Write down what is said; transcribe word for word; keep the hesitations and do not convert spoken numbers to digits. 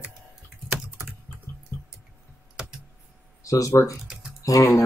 So this work. Hang in there.